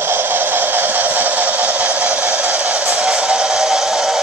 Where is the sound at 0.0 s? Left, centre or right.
Right.